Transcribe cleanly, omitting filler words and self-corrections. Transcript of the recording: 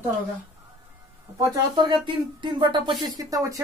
होगा। 75 का 3 3/25 कितना हुआ? 6।